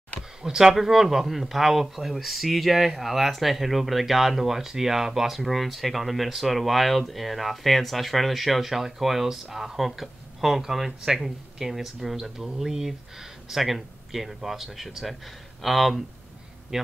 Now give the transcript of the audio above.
What's up, everyone? Welcome to the Power Play with CJ. Last night, headed over to the Garden to watch the Boston Bruins take on the Minnesota Wild, and fan slash friend of the show, Charlie Coyle's homecoming, second game against the Bruins, I believe. Second game in Boston, I should say.